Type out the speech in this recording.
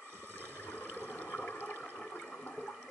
(no speech)